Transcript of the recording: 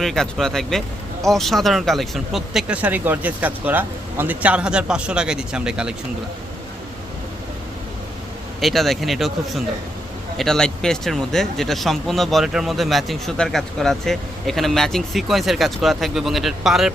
কাজ করা থাকবে। অসাধারণ কালেকশন, প্রত্যেকটা শাড়ি গর্জিয়াস কাজ করা। অনলি 4500 টাকায় দিচ্ছি আমরা এই কালেকশনগুলো। এটা দেখেন, এটাও খুব সুন্দর। এটা লাইট পেস্টের মধ্যে, যেটা সম্পূর্ণ বডিটার মধ্যে ম্যাচিং সুতার কাজ করা আছে। এখানে ম্যাচিং সিকোয়েন্সের কাজ করা থাকবে এবং এটার পাড়ের।